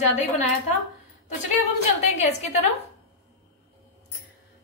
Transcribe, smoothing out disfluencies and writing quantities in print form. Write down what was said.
ज्यादा ही बनाया था। तो चलिए अब हम चलते हैं गैस की तरफ।